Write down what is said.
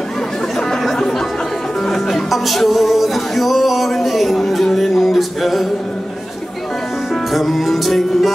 I'm sure that you're an angel in disguise. Come take my